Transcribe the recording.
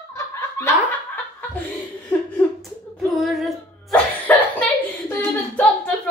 Va? Nej, det är tanten.